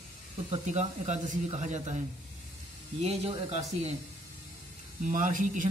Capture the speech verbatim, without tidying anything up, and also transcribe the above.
उत्पत्ति का एकादशी भी कहा जाता है। ये जो एकादशी है महर्षि कृष्ण।